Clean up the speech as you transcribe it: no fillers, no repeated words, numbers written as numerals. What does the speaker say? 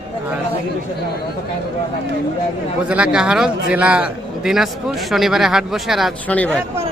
উপজেলা কাহারোল, জেলা দিনাজপুর। শনিবারে হাট বসে আর আজ শনিবার।